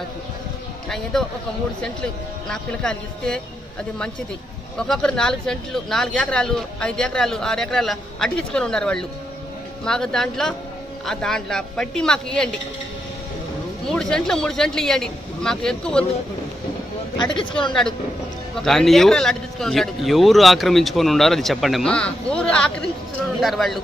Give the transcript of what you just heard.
నా ఏదో ఒక 3 సెంట్లు నా పిల్లకాయలకి ఇస్తే అది మంచిది. ఒక్కొక్కరు 4 సెంట్లు, 4 ఎకరాలు, 5 ఎకరాలు, 6 ఎకరాలు అడిగించుకొని ఉన్నారు వాళ్ళు. మాకు దాంట్లో పట్టి మాకు ఇవ్వండి. 3 సెంట్లు 3 సెంట్లు ఇవ్వండి, మాకు ఎక్కువ వద్దు. అడిగించుకొని ఉన్నాడు. దాన్ని ఎవరు ఆక్రమించుకొని ఉన్నారు అది చెప్పండి అమ్మా. ఊరు ఆక్రమించుకొని ఉన్నారు వాళ్ళు.